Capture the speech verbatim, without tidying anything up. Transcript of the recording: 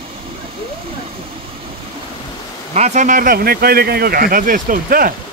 माछा मार्दा हुने कहिलेकाहीँको घाटा चाहिँ यस्तो हुन्छ।